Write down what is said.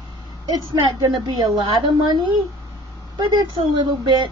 It's not going to be a lot of money, but it's a little bit.